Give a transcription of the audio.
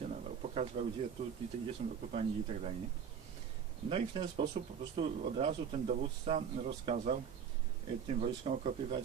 Pokazywał, gdzie tu, gdzie są okopani i tak dalej. No i w ten sposób po prostu od razu ten dowódca rozkazał tym wojskom okopywać.